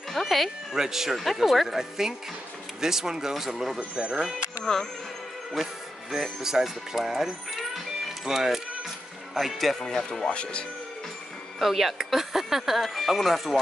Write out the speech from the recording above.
Okay. Red shirt that goes with it. I think this one goes a little bit better with the, besides the plaid, but I definitely have to wash it. Oh, yuck. I'm going to have to wash.